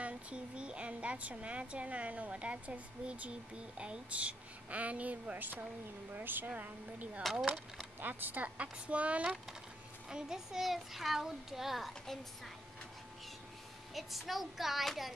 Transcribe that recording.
And TV, and that's Imagine. I know what that is. VGBH and Universal, and video. That's the X1. And this is how the inside looks. It's no guide on.